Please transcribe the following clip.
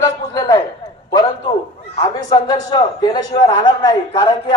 पुजलेला आहे, परंतु आम्ही संघर्ष केल्याशिवाय राहणार नाही, कारण की.